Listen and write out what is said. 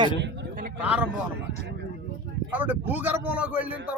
ప్రారంభం అన్నమాట. కాబట్టి భూగర్భంలోకి వెళ్ళిన తర్వాత.